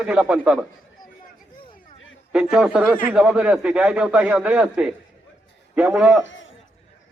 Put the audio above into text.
दिला पंचानं. त्यांच्यावर सर्वस्वी जबाबदारी असते. न्यायदेवता ही आंधळी असते, त्यामुळं.